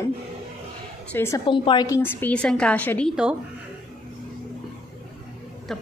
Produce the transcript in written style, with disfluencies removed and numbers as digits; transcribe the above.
So, isa pong parking space ang kasya dito. Ito.